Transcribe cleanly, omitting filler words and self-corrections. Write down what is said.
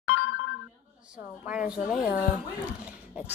So, my name's Linnea. It's